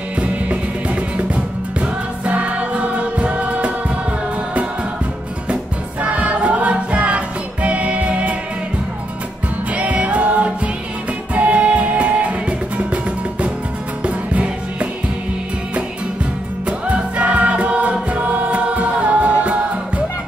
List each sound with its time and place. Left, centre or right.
0.2 s music: right
5.5 s music: right
9.8 s music: right
16.6 s music: right